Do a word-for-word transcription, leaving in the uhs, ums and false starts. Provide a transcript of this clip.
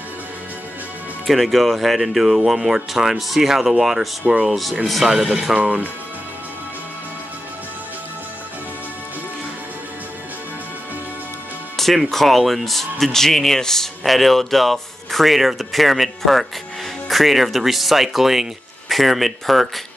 Gonna go ahead and do it one more time. See how the water swirls inside of the cone. Tim Collins, the genius at Illadelph, creator of the Pyramid Perk, creator of the recycling Pyramid Perk.